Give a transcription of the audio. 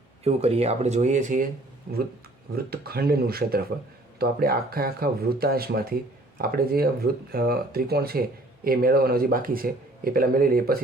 એવું કરીએ, આપણે જોઈએ છીએ વૃત્તખંડનું ક્ષેત્રફળ. તો આપણે આખા આખા વૃત્તાંશમાંથી આપણે જે વૃત્ત ત્રિકોણ છે એ મેળવવાનો હજી બાકી છે, એ પહેલાં મેળવી લઈએ, પછી.